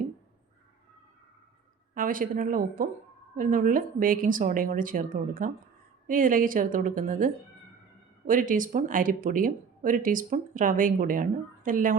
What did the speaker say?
ആവശ്യത്തിനുള്ള ഉപ്പും ഒരു നുള്ള് ബേക്കിംഗ് സോഡയും കൂടി ചേർത്ത് കൊടുക്കാം. ഇനി ഇതിലേക്ക് ചേർത്ത് കൊടുക്കുന്നത് 1 ടീസ്പൂൺ അരിപ്പൊടിയും 1 ടീസ്പൂൺ റവയും കൂടിയാണ്. ഇതെല്ലാം.